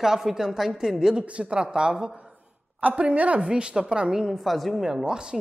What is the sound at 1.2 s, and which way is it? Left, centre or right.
Speech, right.